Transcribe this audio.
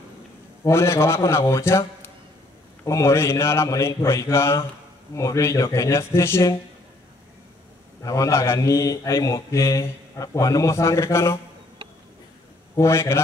Bono ekero bakona gocha, omorei nare amo naintwe aiga omoreiyo Kenya Station, nabo ndagani aimoke akwane omosangerekano, ko ekero.